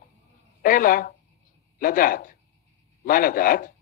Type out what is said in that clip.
אלא לדעת. מה לדעת?